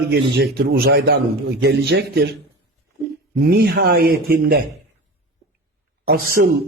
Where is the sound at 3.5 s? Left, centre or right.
Right.